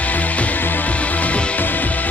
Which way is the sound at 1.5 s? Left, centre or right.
Left.